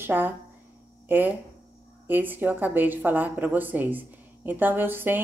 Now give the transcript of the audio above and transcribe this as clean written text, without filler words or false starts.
Chá é esse que eu acabei de falar para vocês. Então, eu sempre